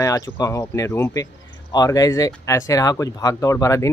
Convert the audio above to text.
मैं आ चुका हूँ अपने रूम पे। और गाइज ऐसे रहा कुछ भाग दौड़ भरा दिन।